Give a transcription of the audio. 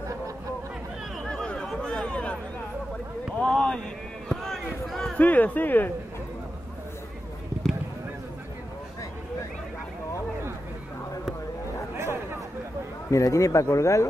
Sigue, sigue. Mira, tiene para colgarlo.